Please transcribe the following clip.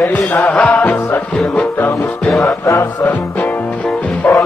E na raça que lutamos pela taça.